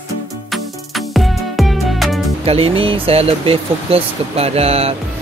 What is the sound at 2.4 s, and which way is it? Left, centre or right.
Speech, right.